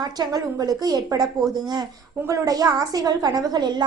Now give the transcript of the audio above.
மாற்றங்கள் உங்களுக்கு ஏற்பட போகுதுங்க. உங்களுடைய ஆசைகள், கனவுகள் எல்லாம்.